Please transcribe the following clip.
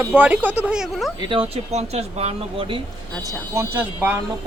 Body কত ভাই এগুলো? এটা হচ্ছে 50-52 বডি। আচ্ছা, 50-52।